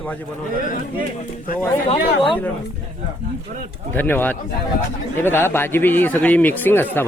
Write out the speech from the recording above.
भाजी बनवली जाते. चव आहे, भाजीला नसते. धन्यवाद. हे बघा, भाजी बिजी सगळी मिक्सिंग असतात.